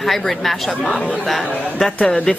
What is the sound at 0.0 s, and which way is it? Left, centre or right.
Speech, centre.